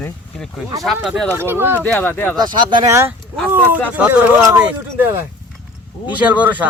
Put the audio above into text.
সাপটা দেয়া যাবে, ওই দেয়া যায়, দেয়া যায়। সাবধানে, হ্যাঁ, সতর্ক ভাবে। বিশাল বড় সাপ।